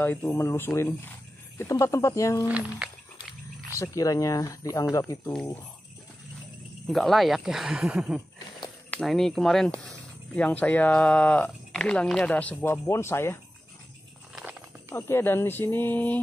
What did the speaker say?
Itu menelusurin di tempat-tempat yang sekiranya dianggap itu nggak layak ya. Nah, ini kemarin yang saya bilang ini ada sebuah bonsai ya. Oke, dan di sini.